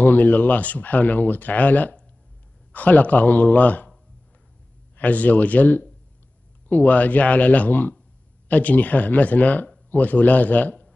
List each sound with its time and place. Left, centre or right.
0.0 s speech: left
4.9 s speech: left